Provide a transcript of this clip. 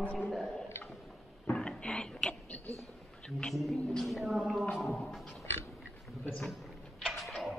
Look at me. Look at me. On peut passer.